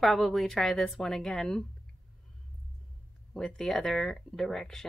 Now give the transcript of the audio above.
Probably try this one again with the other direction.